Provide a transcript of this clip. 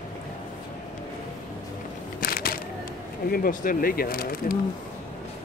Jag kan bara ställa ligga den här.